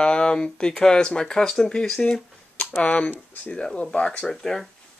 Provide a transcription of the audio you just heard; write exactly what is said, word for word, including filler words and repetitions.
Um, because my custom P C, um, see that little box right there?